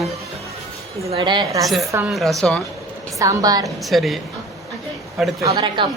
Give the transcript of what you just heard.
இது வடை, ரசம், ரசம், சாம்பார். சரி, அடுத்து அவரைக்காய்.